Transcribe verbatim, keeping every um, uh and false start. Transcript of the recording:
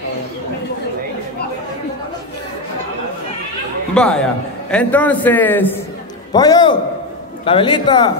Vaya, entonces, pollo, la velita.